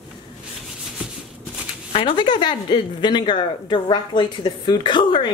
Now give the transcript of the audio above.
I don't think I've added vinegar directly to the food coloring.